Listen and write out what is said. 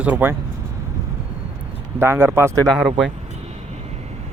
रुपये. डांगर 5 ते 10 रुपये.